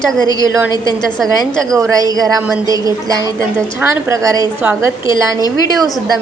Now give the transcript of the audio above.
घरी गेलो आणि त्यांच्या सगळ्यांच्या गौराई घरामध्ये घेतल्या आणि त्यांचं छान प्रकारे स्वागत केलं आणि व्हिडिओसुद्धा.